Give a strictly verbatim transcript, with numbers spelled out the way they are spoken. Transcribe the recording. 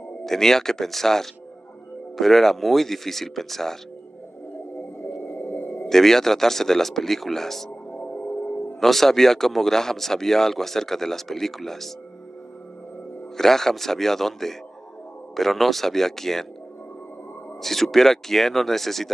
Tenía que pensar, pero era muy difícil pensar. Debía tratarse de las películas. No sabía cómo Graham sabía algo acerca de las películas. Graham sabía dónde, pero no sabía quién. Si supiera quién, no necesitaría.